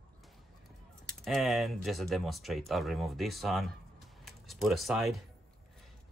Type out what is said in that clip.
And just to demonstrate, I'll remove this one, just put aside.